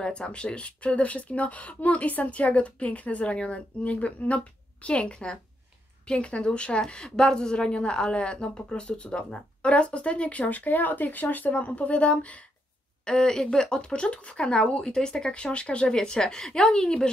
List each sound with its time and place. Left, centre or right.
0.3 s a woman's voice: left
13.0 s a woman's voice: centre
15.3 s a woman's voice: left